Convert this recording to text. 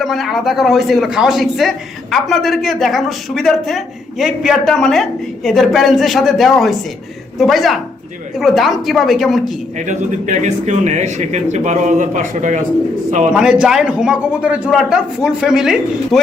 মানে আলাদা করা হয়েছে, এগুলো খাওয়া শিখছে। আপনাদেরকে দেখানোর সুবিধার্থে এই পেয়ারটা মানে এদের প্যারেন্টসের সাথে দেওয়া হয়েছে। তো ভাইজান, জি ভাই। এগুলো দাম কিভাবে কেমন কি? এটা যদি প্যাকেজ কেউ নেয় সেক্ষেত্রে 12,500 টাকা চাওয়া। মানে জায়েন্ট হুমা কবুতরের জোড়াটা ফুল ফ্যামিলি। তো।